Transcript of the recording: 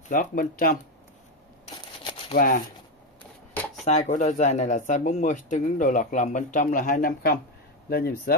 Lót bên trong. Và size của đôi giày này là size 40, tương ứng độ lọt lòng bên trong là 250. Lên dùm shop.